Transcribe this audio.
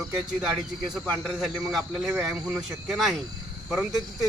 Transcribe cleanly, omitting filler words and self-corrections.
डोक्याची दाढीची केस पांढरे झाले, मग आपल्याला हे व्यायाम होणं शक्य नाही. परंतु ते.